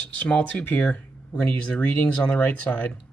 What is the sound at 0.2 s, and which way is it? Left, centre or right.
Speech, left.